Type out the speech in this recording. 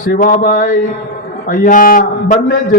શિવાભાઈ અહીંયા બંને.